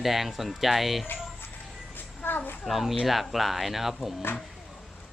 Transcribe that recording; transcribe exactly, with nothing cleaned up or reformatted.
แดงสนใจ เรามีหลากหลายนะครับผม